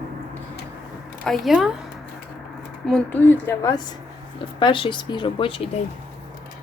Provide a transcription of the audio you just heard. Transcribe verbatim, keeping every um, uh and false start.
А я монтую для вас в перший свій робочий день.